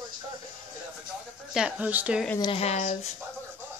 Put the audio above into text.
That poster, and then I have